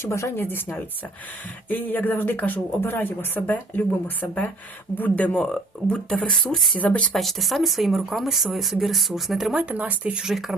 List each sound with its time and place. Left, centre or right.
0.0 s speech: left
0.3 s speech: left; by 6.7 s centre
6.7 s speech: left
7.1 s speech: centre
9.6 s speech: right